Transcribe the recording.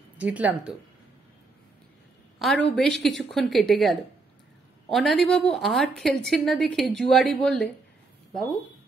জিতলাম তো। আরও বেশ কিছুক্ষণ কেটে গেল। অনাদিবাবু আর খেলছেন না দেখে জুয়ারি বললে, বাবু।